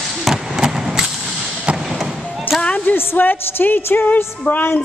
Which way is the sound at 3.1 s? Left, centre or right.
Left.